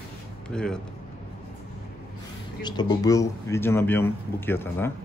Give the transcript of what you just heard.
Привет. Чтобы был виден объем букета, да?